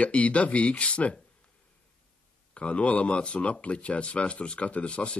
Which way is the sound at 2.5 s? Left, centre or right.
Left.